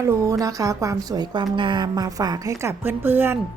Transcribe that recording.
รู้นะคะ ความสวยความงามมาฝากให้กับเพื่อนๆ